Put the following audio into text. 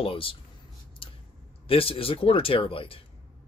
This is a quarter terabyte.